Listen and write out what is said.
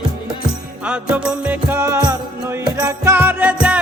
আজব মেকার নৈরা কারে।